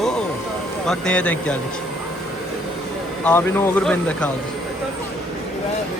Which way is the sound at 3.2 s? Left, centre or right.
Centre.